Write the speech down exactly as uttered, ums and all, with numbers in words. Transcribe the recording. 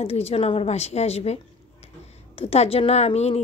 দুইজন আমার বাসায় আসবে, তো তার জন্য আমি।